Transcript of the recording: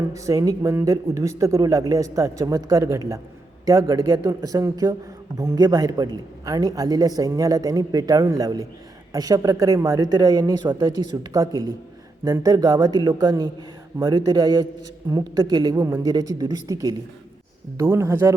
सैनिक मंदिर उद्ध्वस्त करू लागले असता चमत्कार घडला. त्या गडग्यातून असंख्य भुंगे बाहेर पडले आणि आलेल्या सैन्याला त्यांनी पेटाळून लावले. अशा प्रकारे मारुतीरायांनी स्वतःची सुटका केली. नंतर गावातील लोकांनी मारुतीरायास मुक्त केले व मंदिराची दुरुस्ती केली. 2000.